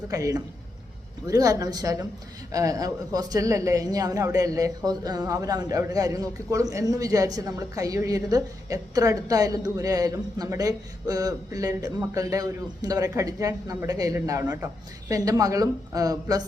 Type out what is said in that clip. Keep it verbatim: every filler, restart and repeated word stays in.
കഴിയണം. ഒരു കാരണവശാലും ഹോസ്റ്റലിലല്ലേ, ഇനി അവൻ അവിടെയല്ലേ, അവൻ അവന്റെ അവിടെ കാര്യം നോക്കിക്കോളും എന്ന് വിചാരിച്ച് നമ്മൾ കൈയൊഴിയരുത്. എത്ര അടുത്തായാലും ദൂരെ ആയാലും നമ്മുടെ പിള്ളേരുടെ മക്കളുടെ ഒരു എന്താ പറയുക കടിഞ്ഞാൺ നമ്മുടെ കയ്യിലുണ്ടാവണം കേട്ടോ. ഇപ്പം എന്റെ മകളും പ്ലസ്.